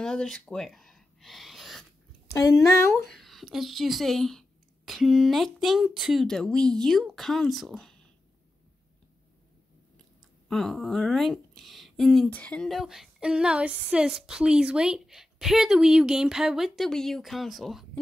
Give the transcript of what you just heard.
Another square. And now, as you say, connecting to the WiiU console. Alright, and Nintendo. And now it says, please wait. Pair the Wii U gamepad with the Wii U console.